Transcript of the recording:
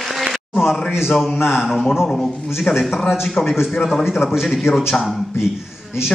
Sono arresa un nano, un monologo musicale tragicomico ispirato alla vita e alla poesia di Piero Ciampi. In scena.